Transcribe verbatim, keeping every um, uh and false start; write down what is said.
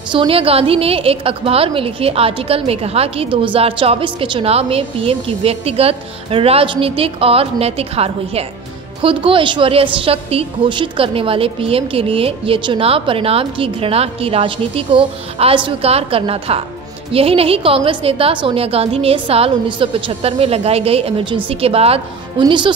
सोनिया गांधी ने एक अखबार में लिखे आर्टिकल में कहा कि दो हज़ार चौबीस के चुनाव में पीएम की व्यक्तिगत, राजनीतिक और नैतिक हार हुई है। खुद को ऐश्वर्य शक्ति घोषित करने वाले पीएम के लिए ये चुनाव परिणाम की घृणा की राजनीति को अस्वीकार करना था। यही नहीं, कांग्रेस नेता सोनिया गांधी ने साल उन्नीस सौ पचहत्तर में लगाई गई इमरजेंसी के बाद उन्नीस सौ।